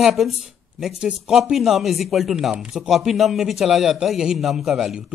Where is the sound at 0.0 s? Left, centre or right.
Centre.